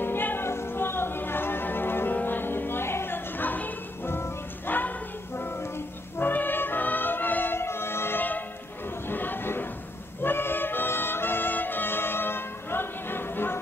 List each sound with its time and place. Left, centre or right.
0.0 s music: left
0.5 s music: left
7.5 s music: left
8.2 s music: left
9.0 s a sound: left
10.2 s music: left